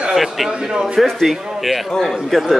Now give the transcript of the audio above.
50. 50? Yeah. You got the